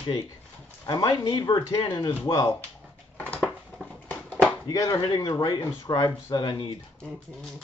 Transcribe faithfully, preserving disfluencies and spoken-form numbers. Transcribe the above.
Jake. I might need Virtanen as well. You guys are hitting the right inscribes that I need. Mm-hmm.